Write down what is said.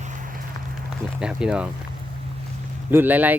นี่นะครับพี่น้อง รุ่นไล่ๆ